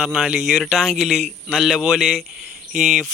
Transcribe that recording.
പറഞ്ഞാൽ ഈ ഒരു ടാങ്കിൽ നല്ലപോലെ ഈ